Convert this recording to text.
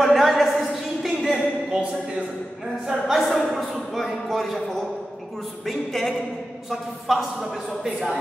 Olhar e assistir e entender. Com certeza. Né? Certo? Vai ser um curso, o Henrique já falou, um curso bem técnico, só que fácil da pessoa pegar.